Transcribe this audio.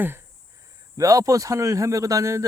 몇 번 산을 헤매고 다녔는데.